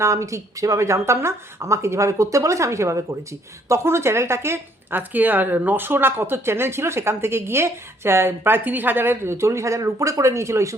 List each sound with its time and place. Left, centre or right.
0.0 s a woman's voice: right